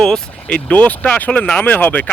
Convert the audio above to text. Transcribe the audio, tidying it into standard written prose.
এই ডোজটা আসলে নামে হবে।